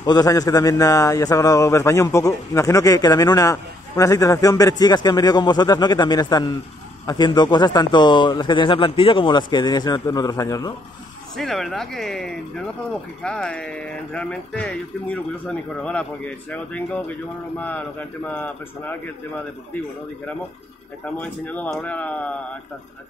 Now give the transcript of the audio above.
Otros años que también ya se ha ganado la Copa de España, un poco, imagino que también una satisfacción ver chicas que han venido con vosotras, ¿no? Que también están haciendo cosas, tanto las que tenéis en plantilla como las que tenéis en otros años, ¿no? Sí, la verdad que no nos podemos quejar. Realmente yo estoy muy orgulloso de mis corredoras porque si algo tengo, que yo valoro más lo que es el tema personal que el tema deportivo, ¿no? Dijéramos, estamos enseñando valores a estas